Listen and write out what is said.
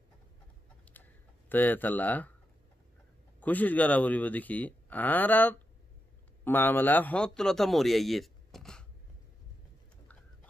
Te étalla kucíc gora foribó de ki, añárar mamela hoóñttu lota mori aiyér.